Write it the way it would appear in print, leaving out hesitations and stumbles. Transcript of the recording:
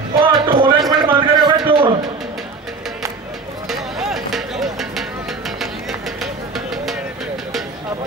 ओ ढोल 1 मिनट बंद करेओ भाई, ढोल।